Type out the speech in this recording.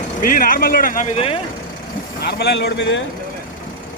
మీ normal load అన్నా మీది? Normal అయిన లోడ్ మీది.